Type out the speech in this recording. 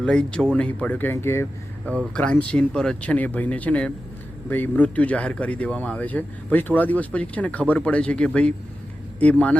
લઈ જ જવો નહીં પડ્યો, કેમ કે ક્રાઇમ સીન પર જ છે ને એ ભાઈને છે ને ભાઈ મૃત્યુ જાહેર કરી દેવામાં આવે છે. પછી થોડા દિવસ પછી છે ને ખબર પડે છે કે ભાઈ એ માણસ.